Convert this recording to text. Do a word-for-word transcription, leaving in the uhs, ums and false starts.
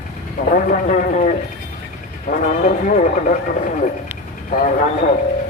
Drug అంటే ఏంటి? మన అందరికీ ఒక డ్రగ్ తెలిసింది, గాంజా.